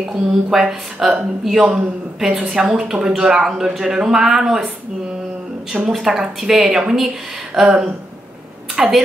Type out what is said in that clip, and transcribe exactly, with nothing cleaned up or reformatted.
Comunque eh, io penso stia molto peggiorando il genere umano e c'è molta cattiveria, quindi ehm, è vero.